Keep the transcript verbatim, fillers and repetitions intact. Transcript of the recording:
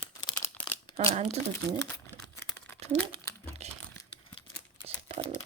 아, 안 뜯어지네. 그러면 이렇게 바로.